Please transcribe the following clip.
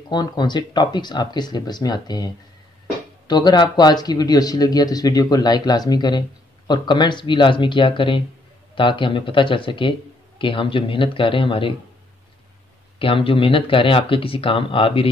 कौन कौन से टॉपिक्स आपके सिलेबस में आते हैं। तो अगर आपको आज की वीडियो अच्छी लगी है तो इस वीडियो को लाइक लाजमी करें और कमेंट्स भी लाजमी किया करें, ताकि हमें पता चल सके कि हम जो मेहनत कर रहे हैं आपके किसी काम आ भी रही।